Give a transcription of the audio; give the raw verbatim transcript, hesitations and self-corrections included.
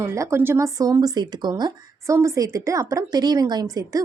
இல்லை, கொஞ்சமாக சோம்பு சேர்த்துக்கோங்க. சோம்பு சேர்த்துட்டு அப்புறம் பெரிய வெங்காயம் சேர்த்து.